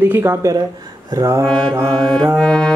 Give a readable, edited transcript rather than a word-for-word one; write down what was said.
देखिए कहाँ पे आ रहा है, रा रा रा।